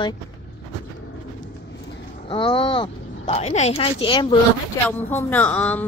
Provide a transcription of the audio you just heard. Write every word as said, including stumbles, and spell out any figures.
Ồ, tỏi này hai chị em vừa mới trồng hôm nọ.